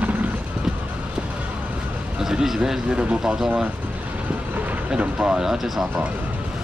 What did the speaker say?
但是你是欲这个无包装啊？彼200，啊这300。